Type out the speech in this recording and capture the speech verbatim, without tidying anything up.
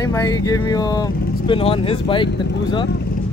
He gave me a spin on his bike, the Cruiser.